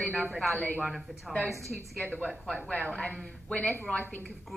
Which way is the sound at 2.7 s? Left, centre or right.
Left.